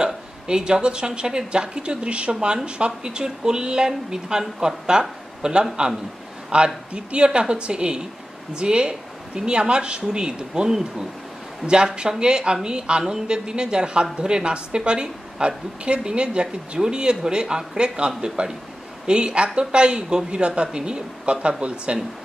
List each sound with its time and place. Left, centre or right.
0.0 s speech: right